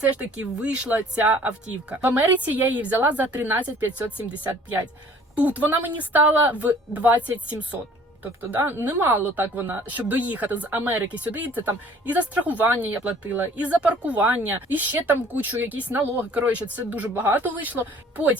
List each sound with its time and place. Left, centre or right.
0.0 s speech: centre
8.2 s speech: right